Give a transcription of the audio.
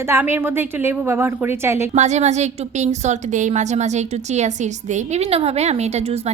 তা আমি এর মধ্যে একটু লেবু ব্যবহার করি, চাইলে মাঝে মাঝে একটু পিঙ্ক সল্ট দেই, মাঝে মাঝে একটু চিয়া সিডস দেই, বিভিন্নভাবে আমি এটা জুস।